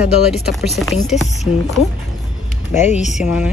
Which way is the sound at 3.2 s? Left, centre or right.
Centre.